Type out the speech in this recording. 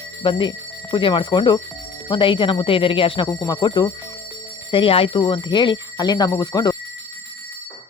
ಬಂದು ಪೂಜೆ ಮಾಡಿಸ್ಕೊಂಡು ಒಂದು 5 ಜನ ಮುತ್ತೈದೆಯರಿಗೆ ಅರಿಶಿನ ಕುಂಕುಮ ಕೊಟ್ಟು ಸರಿ ಆಯಿತು ಅಂತ ಹೇಳಿ ಅಲ್ಲಿಂದ ಮುಗಿಸ್ಕೊಂಡು.